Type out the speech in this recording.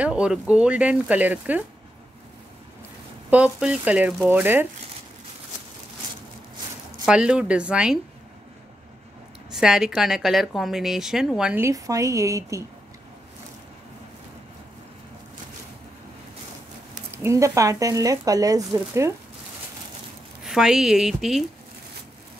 ஒரு கோல்டன் கலருக்கு purple colour border, பல்லு டிசைன், சாரிக்கான colour combination only 580. இந்த பேட்டர்னில் கலர்ஸ் இருக்குது. 580.